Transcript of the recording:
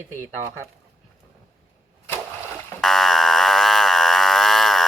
สี่ต่อครับ